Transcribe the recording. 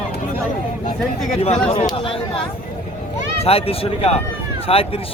3700 টাকা, 37।